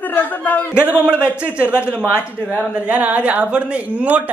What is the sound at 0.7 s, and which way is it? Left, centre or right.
Speech, right.